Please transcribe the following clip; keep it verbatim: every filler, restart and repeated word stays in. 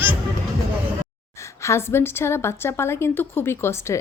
Husband ছাড়া বাচ্চা পালা কিন্তু খুবই কষ্টের।